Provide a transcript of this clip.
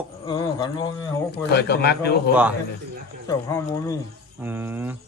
เออ คันบ่มีหก ข้อยก็มักอยู่หก บ่ โชคเฮาบ่มี